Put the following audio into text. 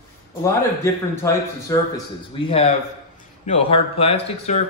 A lot of different types of surfaces. We have, a hard plastic surface.